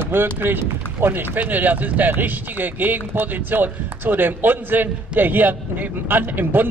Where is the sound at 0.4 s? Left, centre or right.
Right.